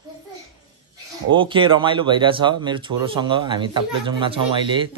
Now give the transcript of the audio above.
Okay, रमाइलो भइरहेछ मेरो छोरोसँग। हामी ताप्लेजुङमा छौँ अहिले।